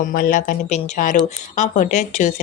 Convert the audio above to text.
బొమ్మల్లా కనిపించారు. ఆ ఫొటోస్ చూసిన.